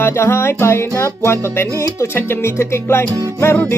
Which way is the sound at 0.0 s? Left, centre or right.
Left.